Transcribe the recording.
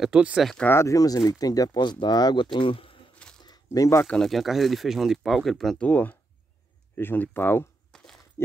É todo cercado, viu, meus amigos? Tem depósito d'água, tem... Bem bacana. Aqui é uma carreira de feijão de pau que ele plantou, ó. Feijão de pau. E